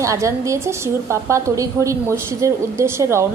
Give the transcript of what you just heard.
আজান দিয়েছে, শিউর পাপা তড়িঘড়ি মসজিদের উদ্দেশ্যে রওনা।